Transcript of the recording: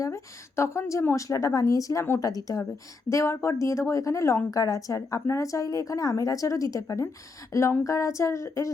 যাবে, তখন যে মশলাটা বানিয়েছিলাম ওটা দিতে হবে। দেওয়ার পর দিয়ে দেবো এখানে লঙ্কার আচার। আপনারা চাইলে এখানে আমের আচারও দিতে পারেন। লঙ্কার আচারের।